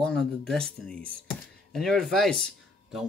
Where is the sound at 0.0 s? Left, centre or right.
Centre.